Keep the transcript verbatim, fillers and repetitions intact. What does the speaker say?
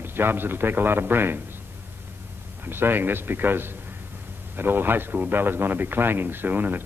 Jobs that'll take a lot of brains. I'm saying this because that old high school bell is going to be clanging soon, and it